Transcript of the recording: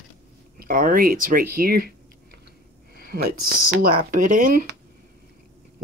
Alright, it's right here. Let's slap it in.